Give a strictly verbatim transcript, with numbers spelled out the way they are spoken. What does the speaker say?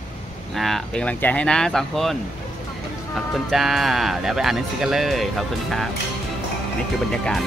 อ่าเป็นกำลังใจให้นะสองคน ขอบคุณจ้า เดี๋ยวไปอ่านหนังสือกันเลย ขอบคุณครับ นี่คือบรรยากาศ